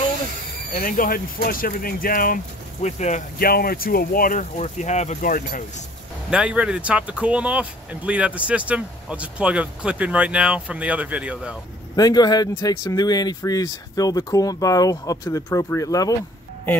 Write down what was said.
And then go ahead and flush everything down with a gallon or two of water, or if you have a garden hose. Now you're ready to top the coolant off and bleed out the system. I'll just plug a clip in right now from the other video though. Then go ahead and take some new antifreeze, fill the coolant bottle up to the appropriate level. And